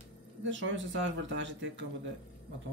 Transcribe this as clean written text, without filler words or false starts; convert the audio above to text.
Dhe shohim se sa është voltazhi tek këmbët e motorit.